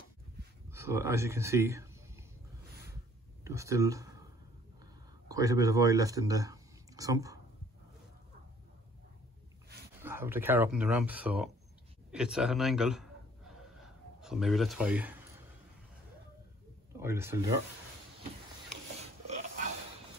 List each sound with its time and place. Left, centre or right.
0.7 s speech: centre
3.4 s speech: centre
5.3 s speech: centre
10.0 s speech: centre
12.1 s gasp: centre
14.2 s speech: centre
16.9 s speech: centre
18.9 s a sound: right